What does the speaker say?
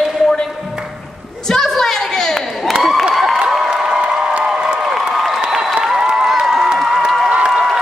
Morning, Joe Flanagan!